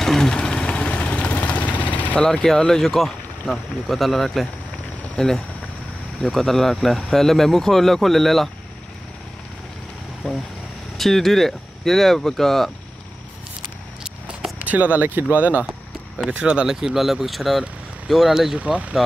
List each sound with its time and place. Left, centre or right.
0.0 s vehicle: centre; by 2.1 s left
2.1 s speech: centre
10.2 s speech: centre
14.6 s speech: right
16.6 s speech: centre
18.6 s speech: right